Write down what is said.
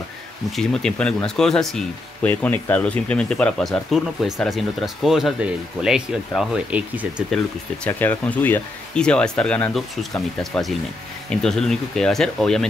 Muchísimo tiempo en algunas cosas y puede conectarlo simplemente para pasar turno, puede estar haciendo otras cosas del colegio, del trabajo de X, etcétera, lo que usted sea que haga con su vida, y se va a estar ganando sus camitas fácilmente. Entonces lo único que debe hacer, obviamente,